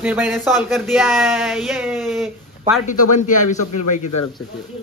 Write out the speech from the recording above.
स्वप्निल भाई ने सॉल्व कर दिया है. ये पार्टी तो बनती है अभी स्वप्निल भाई की तरफ से फिर.